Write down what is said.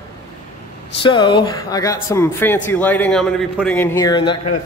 So I got some fancy lighting I'm gonna be putting in here and that kind of